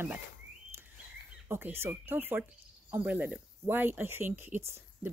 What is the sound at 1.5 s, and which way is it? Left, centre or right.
Speech, right.